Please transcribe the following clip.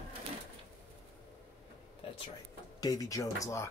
That's right, Davy Jones' locker.